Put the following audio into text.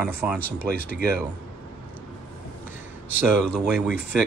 To find some place to go. So the way we fix